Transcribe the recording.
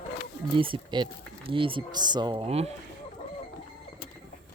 21 22